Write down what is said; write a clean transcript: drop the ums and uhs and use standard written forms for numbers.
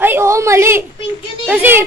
Ay, oo, mali. Pink yun eh. Kasi,